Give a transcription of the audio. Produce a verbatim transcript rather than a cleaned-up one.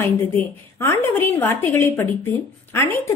வாய்ந்தது. ஆண்டவரின் வார்த்தைகளை படித்து அனைத்து